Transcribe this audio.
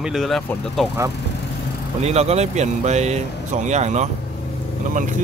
ไม่รื้อแล้วฝนจะตกครับ วันนี้เราก็ได้เปลี่ยนไป2อย่างเนาะ น้ำมันเค